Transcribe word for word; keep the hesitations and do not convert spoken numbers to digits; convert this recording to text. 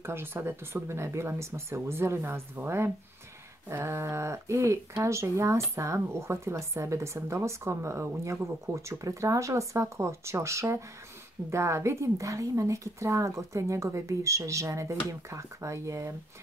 Kaže sad, eto, sudbina je bila, mi smo se uzeli, nas dvoje. E, I kaže, ja sam uhvatila sebe da sam dolaskom u njegovu kuću pretražila svako ćoše da vidim da li ima neki trag od te njegove bivše žene, da vidim kakva je.